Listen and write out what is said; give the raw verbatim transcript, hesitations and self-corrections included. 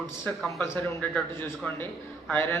Foods compulsory ఉండేటట్టు చూసుకోండి. Iron.